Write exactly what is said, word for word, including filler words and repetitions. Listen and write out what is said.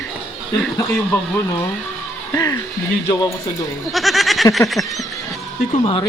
Laki yung bag mo, no? Hindi yung jowa mo sa loob. Ay, kumare.